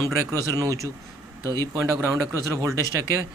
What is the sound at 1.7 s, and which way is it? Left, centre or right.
Speech, right.